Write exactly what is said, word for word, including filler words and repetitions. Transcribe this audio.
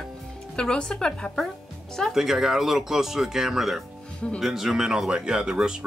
The roasted red pepper stuff? I think I got a little close to the camera there. Didn't zoom in all the way. Yeah, the roasted